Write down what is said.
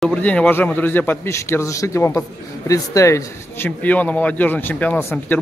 Добрый день, уважаемые друзья, подписчики. Разрешите вам представить чемпиона молодежного чемпионата Санкт-Петербурга.